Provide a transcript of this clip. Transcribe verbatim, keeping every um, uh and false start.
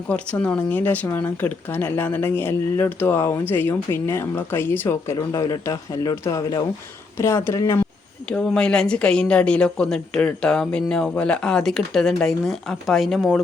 കുറച്ചൊന്ന് ഉണങ്ങിയതിന് ശേഷം വേണം കെടുക്കാൻ. അല്ലാന്നുണ്ടെങ്കിൽ എല്ലായിടത്തും ആവും ചെയ്യും. പിന്നെ നമ്മളെ കൈ ചോക്കലും ഉണ്ടാവില്ല കേട്ടോ, എല്ലായിടത്തും ആവലാവും. അപ്പോൾ രാത്രിയിൽ നമ്മൾ ട്യൂബ് മൈലാഞ്ചി കൈയിന്റെ അടിയിലൊക്കെ ഒന്ന് ഇട്ട് കേട്ടോ. പിന്നെ അതുപോലെ ആദ്യം ഇട്ടതുണ്ടായിന്ന്. അപ്പം അതിന്റെ മുകളിൽ.